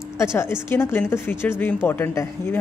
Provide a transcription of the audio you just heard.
अच्छा, इसके ना क्लिनिकल फीचर्स भी इंपॉर्टेंट हैं, ये भी।